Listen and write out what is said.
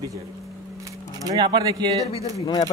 Ma'am यहाँ पर देखिए। इधर भी, इधर भी।